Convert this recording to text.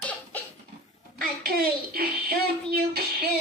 Okay, show you.